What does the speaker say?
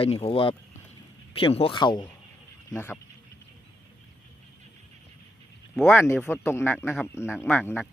นี่ผมว่า เพียงหัวเข่า นะครับ เมื่อวานนี้ฝนตกหนักนะครับ หนักมากหนัก